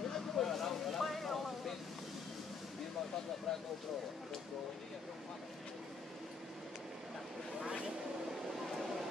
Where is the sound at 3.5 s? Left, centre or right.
Centre.